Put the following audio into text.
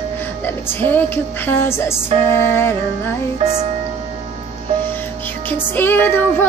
Let me take you past the satellites. You can see the world.